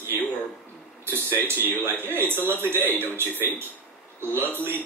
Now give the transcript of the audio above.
You or to say to you like, "Hey, it's a lovely day, don't you think?" Lovely.